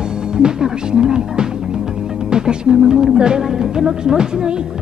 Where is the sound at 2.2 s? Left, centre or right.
Right.